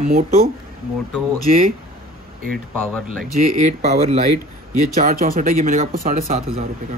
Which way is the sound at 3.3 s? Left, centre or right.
Right.